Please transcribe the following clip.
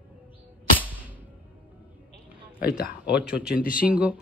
Ahí está, 885.